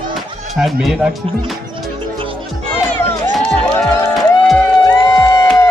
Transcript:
Handmade, actually.